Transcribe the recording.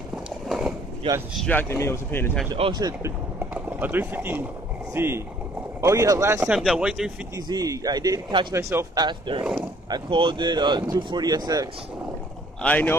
You guys distracted me, I wasn't paying attention. Oh shit, a 350Z. Oh yeah, last time that white 350Z, I did catch myself after. I called it a 240SX. I know.